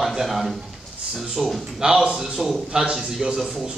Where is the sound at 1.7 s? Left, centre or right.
Centre.